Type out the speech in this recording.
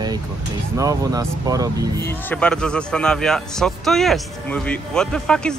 Ejku, i znowu nas porobili. I się bardzo zastanawia, co to jest. Mówi, what the fuck is